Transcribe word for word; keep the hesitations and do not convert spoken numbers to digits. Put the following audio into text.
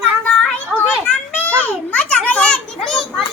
โอเค มาจักรยานกิน